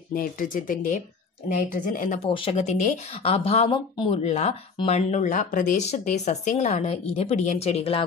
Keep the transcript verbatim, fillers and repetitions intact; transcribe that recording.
നൈട്രജത്തിന്റെ nitrogen എന്ന പോഷകത്തിന്റെ അഭാവമുള്ള മണ്ണുള്ള പ്രദേശത്തെ സസ്യങ്ങളാണ് ഇരപിടിയൻ ചെടികളാകുന്നത്.